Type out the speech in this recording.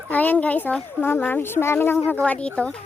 Ayan guys, oh, mga mams, marami nang nagawa dito.